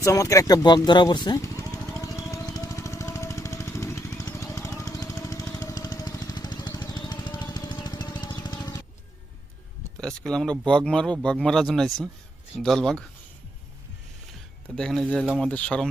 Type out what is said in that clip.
চমৎকার একটা বক ধরা পড়ছে। তো আজকে আমরা বক মারবো, বক মারার জন্য আইছি দলবাগ। তো দেখেন এই যে হলো আমাদের সরম।